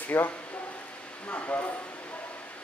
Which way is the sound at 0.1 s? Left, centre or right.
Left.